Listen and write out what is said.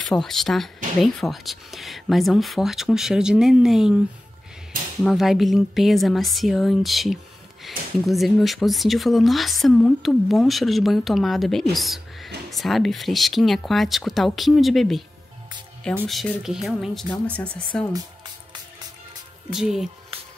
Forte, tá? Bem forte. Mas é um forte com cheiro de neném. Uma vibe limpeza, amaciante. Inclusive, meu esposo sentiu e falou: nossa, muito bom o cheiro de banho tomado. É bem isso, sabe? Fresquinho, aquático, talquinho de bebê. É um cheiro que realmente dá uma sensação de...